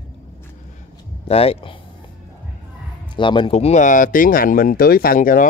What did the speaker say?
Đấy. Là mình cũng tiến hành mình tưới phân cho nó.